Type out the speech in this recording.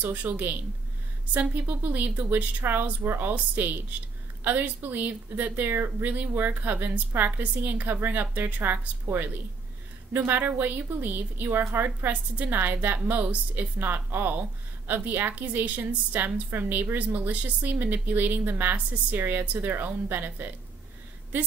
Social gain. Some people believe the witch trials were all staged. Others believe that there really were covens practicing and covering up their tracks poorly. No matter what you believe, you are hard-pressed to deny that most, if not all, of the accusations stemmed from neighbors maliciously manipulating the mass hysteria to their own benefit. This